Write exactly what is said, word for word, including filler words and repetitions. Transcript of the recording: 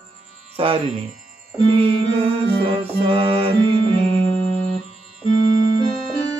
സാരിനി രി ഗ സ സാരിനി.